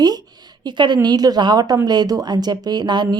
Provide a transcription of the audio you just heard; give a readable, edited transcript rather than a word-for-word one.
ఇక్కడ నీళ్లు రావటం లేదు అని చెప్పి నా.